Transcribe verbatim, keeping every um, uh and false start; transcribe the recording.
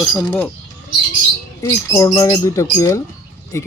সম্ভব? এই কর্নারে দুইটা কোয়েল।